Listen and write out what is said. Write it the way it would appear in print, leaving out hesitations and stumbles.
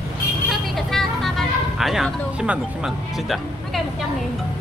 아니야, 10만 동, 10만 동 진짜. 한 개에 100 nghìn.